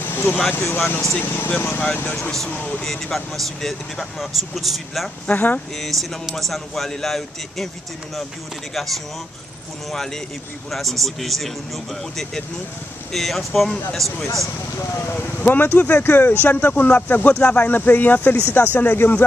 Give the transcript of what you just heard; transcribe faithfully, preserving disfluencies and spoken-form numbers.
Thomas ke yo anonse ki vrèman parèt danjere sou depatman sid, depatman sou kot sid la. E se nan moman sa nou prale la, yo te envite nou nan biwo delegasyon an pou nou ale epi pou nou al sansibilize moun yo, pou pote èd nou e an fòm S O S. Bon, mwen twouve ke jèn tankou nou ap fè gwo travay nan peyi an, felisitasyon nèg yo. M.